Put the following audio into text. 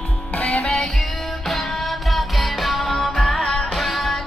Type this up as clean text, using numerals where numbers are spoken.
Baby, you come knocking on my front.